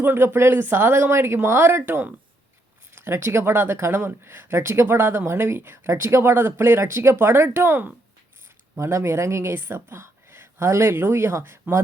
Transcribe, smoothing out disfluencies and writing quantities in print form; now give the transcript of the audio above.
கொண்டிருக்க பிள்ளைகளுக்கு சாதகமாக இன்னைக்கு மாறட்டும். ரட்சிக்கப்படாத கணவன், ரட்சிக்கப்படாத மனைவி, ரட்சிக்கப்படாத பிள்ளை ரட்சிக்கப்படட்டும். மனம் இறங்குங்க ஏசப்பா. ஹல்லேலூயா.